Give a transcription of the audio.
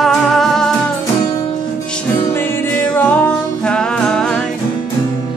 ฉันไม่ได้ร้องไห้